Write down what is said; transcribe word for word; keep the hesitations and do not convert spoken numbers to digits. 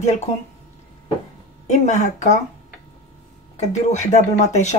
ديالكم، اما هكا كديروا وحده بالمطيشه.